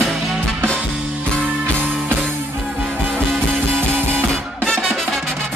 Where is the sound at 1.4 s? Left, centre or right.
Right.